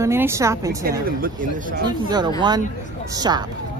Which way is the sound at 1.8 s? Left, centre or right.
Centre.